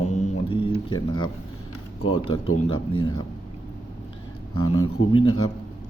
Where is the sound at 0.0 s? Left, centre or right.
Left.